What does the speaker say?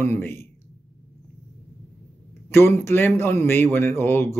On me. Don't blame it on me when it all